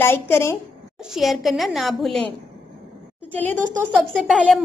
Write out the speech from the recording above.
Like करें, share करना ना भूलें। तो चलिए दोस्तों, सबसे पहले हम